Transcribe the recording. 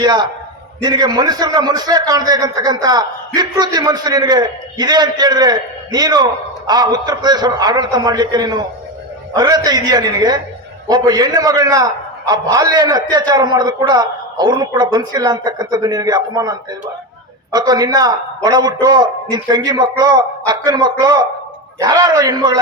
ನಿನಗೆ ಮನುಷ್ಯರನ್ನ ಮನುಷ್ಯರೇ ಕಾಣದೇ ಇರ್ತಕ್ಕಂಥ ವಿಕೃತಿ ಮನಸ್ಸು ನಿನಗೆ ಇದೆ ಅಂತ ಹೇಳಿದ್ರೆ, ನೀನು ಆ ಉತ್ತರ ಪ್ರದೇಶ ಆಡಳಿತ ಮಾಡ್ಲಿಕ್ಕೆ ನೀನು ಅರ್ಹತೆ ಇದೆಯಾ ನಿನಗೆ? ಒಬ್ಬ ಹೆಣ್ಣು ಮಗಳನ್ನ ಆ ಬಾಲ್ಯವನ್ನು ಅತ್ಯಾಚಾರ ಮಾಡೋದು ಕೂಡ ಅವ್ರನ್ನು ಕೂಡ ಬಂಧಿಸಿಲ್ಲ ಅಂತಕ್ಕಂಥದ್ದು ನಿನಗೆ ಅಪಮಾನ ಅಂತ ಇಲ್ವಾ? ಅಥವಾ ನಿನ್ನ ಒಡ ಹುಟ್ಟು, ನಿನ್ ತಂಗಿ ಮಕ್ಕಳು, ಅಕ್ಕನ ಮಕ್ಕಳು, ಯಾರು ಹೆಣ್ಮಗಳ.